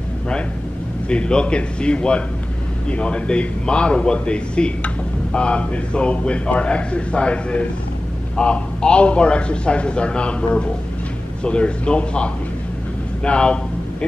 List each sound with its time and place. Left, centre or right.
1.0 s a man's voice: centre